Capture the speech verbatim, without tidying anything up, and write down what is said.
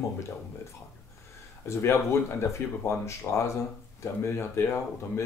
Mit der Umweltfrage. Also wer wohnt an der vielbefahrenen Straße? Der Milliardär oder